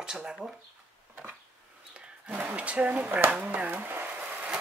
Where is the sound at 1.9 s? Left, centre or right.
Centre.